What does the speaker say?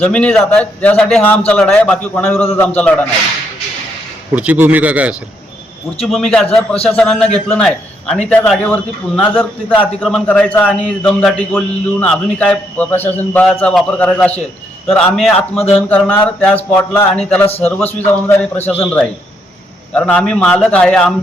जमिनी जात आहेत, त्यासाठी हा आमचा लढा आहे. बाकी कोणाविरोधात आमचा लढा नाही. पुढची भूमिका काय असेल? पुढची भूमिका, जर प्रशासनानं घेतलं नाही आणि त्या जागेवरती पुन्हा जर तिथं अतिक्रमण करायचं आणि दमदाटी बोलून अजूनही काय प्रशासन बळाचा वापर करायचा असेल, तर आम्ही आत्मदहन करणार त्या स्पॉटला आणि त्याला सर्वस्वी जबाबदारी प्रशासन राहील, कारण आम्ही मालक आहे.